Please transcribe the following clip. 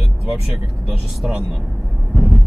Это вообще как-то даже странно.